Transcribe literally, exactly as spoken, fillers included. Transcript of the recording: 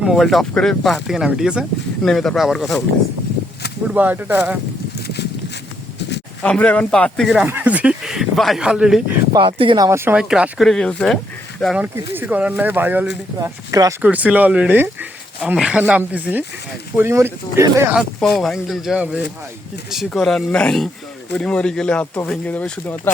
মোবাইলটা অফ করে পাহাড় থেকে নামি, ঠিক আছে? নেমে তারপর আবার কথা বলতেছি। Good bye, tata. আমরা এখন পাহাড় থেকে নামছি। ভাই অলরেডি পাহাড় থেকে নামার সময় ক্রাশ করে ফেলছে, এখন কিচ্ছু করার নাই। ভাই already crush crush করছিল অলরেডি। আমরা নামতেছি, পরিমরি গেলে হাত পাও ভাঙ্গি যাবে, কিচ্ছু করার নাই। পরিমরি গেলে হাত পা ভেঙে যাবে শুধুমাত্র।